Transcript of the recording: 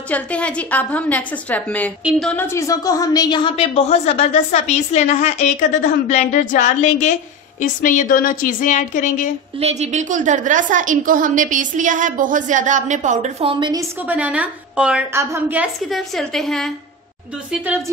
चलते हैं जी अब हम नेक्स्ट स्टेप में। इन दोनों चीजों को हमने यहाँ पे बहुत जबरदस्त सा पीस लेना है। एक अदद हम ब्लेंडर जार लेंगे, इसमें ये दोनों चीजें ऐड करेंगे। ले जी बिल्कुल दरदरा सा इनको हमने पीस लिया है, बहुत ज्यादा आपने पाउडर फॉर्म में नहीं इसको बनाना। और अब हम गैस की तरफ चलते हैं। दूसरी तरफ जी।